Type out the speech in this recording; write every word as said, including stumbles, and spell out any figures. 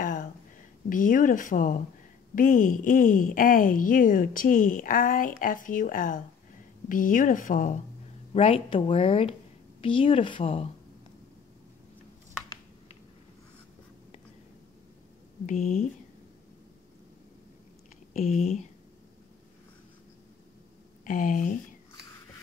L. Beautiful. B E A U T I F U L. Beautiful. Write the word beautiful. B E A.